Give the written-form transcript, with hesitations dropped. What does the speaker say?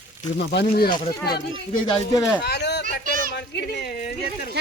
ఇది మా పని మీరు ఒకటి ఇది ఇది ఇదేవే.